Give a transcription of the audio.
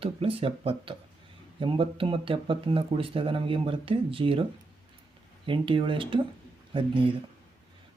Plus 70. 80 ಮತ್ತು 70ನ್ನು ಕೂಡಿಸಿದಾಗ ನಮಗೇನು ಬರುತ್ತೆ? 0. 8 7 ಎಷ್ಟು? 15.